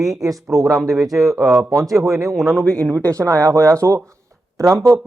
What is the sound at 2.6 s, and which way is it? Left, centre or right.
Speech, centre.